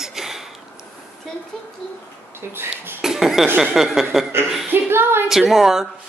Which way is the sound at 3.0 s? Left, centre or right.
Centre.